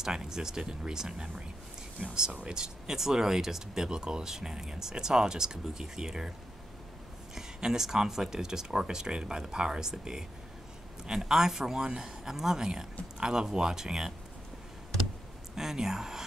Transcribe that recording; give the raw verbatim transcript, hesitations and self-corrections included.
Existed in recent memory. You know, so it's it's literally just biblical shenanigans. It's all just kabuki theater. And this conflict is just orchestrated by the powers that be. And I, for one, am loving it. I love watching it. And yeah.